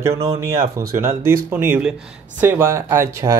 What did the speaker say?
Una unidad funcional disponible, se va a echar.